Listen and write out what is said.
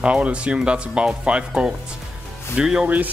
I would assume that's about 5 coats. Do your research.